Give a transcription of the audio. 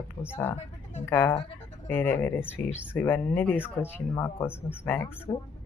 పూస, ఇంకా వేరే వేరే స్వీట్స్ ఇవన్నీ తీసుకొచ్చింది మా కోసం స్నాక్స్.